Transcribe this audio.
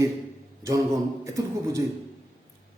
জনগণ এতটুকু বুঝে।